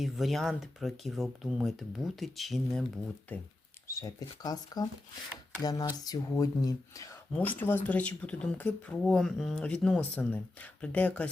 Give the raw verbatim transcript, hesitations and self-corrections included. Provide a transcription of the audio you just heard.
Варіанти, про які ви обдумуєте, бути чи не бути. Ще підказка для нас сьогодні. Можуть у вас, до речі, бути думки про відносини. Прийде якась.